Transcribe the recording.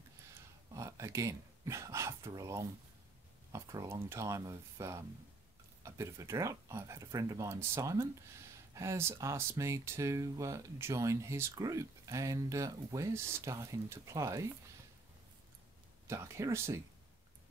Again, after a long time of a bit of a drought, I've had a friend of mine, Simon, has asked me to join his group, and we're starting to play Dark Heresy.